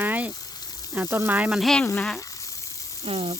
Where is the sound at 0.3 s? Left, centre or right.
Left.